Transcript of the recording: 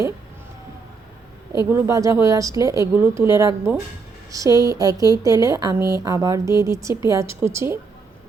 এগুলো ভাজা হয়ে আসলে এগুলো তুলে রাখবো। সেই একই তেলে আমি আবার দিয়ে দিচ্ছি পেঁয়াজ কুচি।